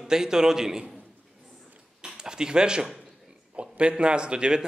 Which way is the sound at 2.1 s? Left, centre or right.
Centre.